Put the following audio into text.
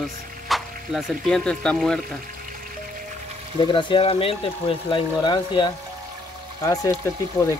La serpiente está muerta. Desgraciadamente, pues la ignorancia hace este tipo de